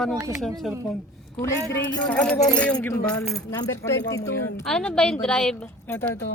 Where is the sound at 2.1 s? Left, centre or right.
Centre.